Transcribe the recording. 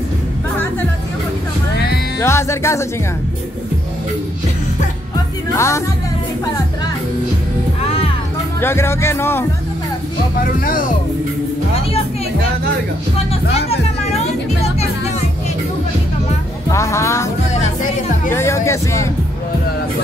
Bájatelo así un poquito más. ¿Le vas a hacer caso, chinga? O si no, ¿Ah? Para atrás. Ah. Yo creo que no. O para un lado. Yo digo que conociendo a Camarón, digo que un poquito más. Ajá. Yo digo que sí.